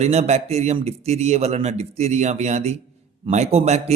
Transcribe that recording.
కొరినబాక్టీరియం diphtheria వలన diphtheria వ్యాధి,